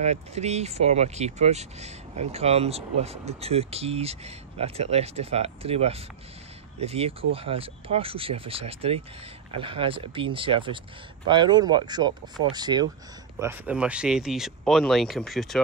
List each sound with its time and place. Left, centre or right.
0.0 s speech: centre